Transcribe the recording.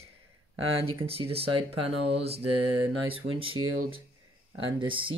And you can see the side panels, the nice windshield, and the